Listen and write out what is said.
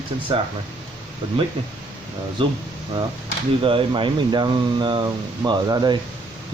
Chân sạc này, phần mic này, zoom đó. Như cái máy mình đang mở ra đây.